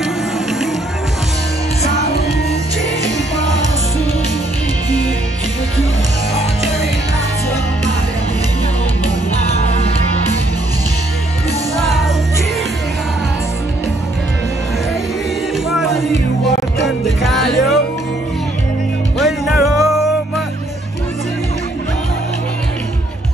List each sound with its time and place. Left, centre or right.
9.5 s music: centre
15.7 s music: centre
19.1 s music: centre